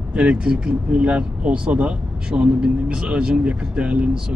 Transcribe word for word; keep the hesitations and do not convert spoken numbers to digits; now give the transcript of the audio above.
Elektrikliler olsa da şu anda bindiğimiz aracın yakıt değerlerini söylüyorum.